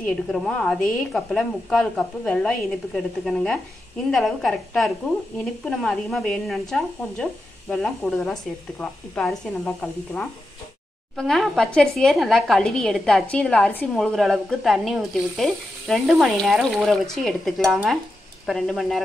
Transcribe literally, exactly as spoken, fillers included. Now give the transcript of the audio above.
எடுக்கிறோமோ அதே கப்பில் முக்கால் கப்பு வெல்லம் இனிப்புக்கு எடுத்துக்கணுங்க. இந்த அளவு கரெக்டாக இருக்கும். இனிப்பு நம்ம அதிகமாக வேணும்னு நினச்சா கொஞ்சம் வெல்லம் கூடுதலாக சேர்த்துக்கலாம். இப்போ அரிசி நல்லா கழுவிக்கலாம். இப்போங்க பச்சரிசியை நல்லா கழுவி எடுத்தாச்சு. இதில் அரிசி மூழ்கிற அளவுக்கு தண்ணி ஊற்றி விட்டு ரெண்டு மணி நேரம் ஊற வச்சு எடுத்துக்கலாங்க. இப்போ ரெண்டு மணி நேரம்.